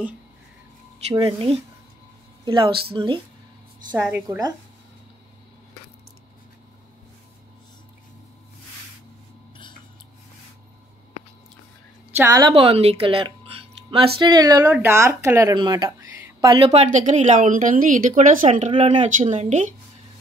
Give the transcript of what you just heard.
చూడండి, ఇలా వస్తుంది శారీ కూడా. చాలా బాగుంది ఈ కలర్. మస్టర్డ్ ఎల్లోలో డార్క్ కలర్ అనమాట. పళ్ళు పాటు దగ్గర ఇలా ఉంటుంది. ఇది కూడా సెంటర్లోనే వచ్చిందండి.